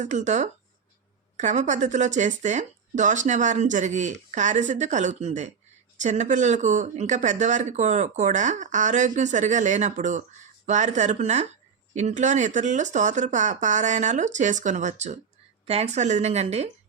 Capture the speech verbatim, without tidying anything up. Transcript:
పద్ధతులతో క్రమ పద్ధతిలో చేస్తే దోష నివారణ జరిగి కార్యసిద్ధి కలుగుతుంది. చిన్నపిల్లలకు ఇంకా పెద్దవారికి కూడా ఆరోగ్యం సరిగా లేనప్పుడు వారి తరపున ఇంట్లోని ఇతరులు స్తోత్ర పారాయణాలు చేసుకొనవచ్చు. Thanks for listening అండి.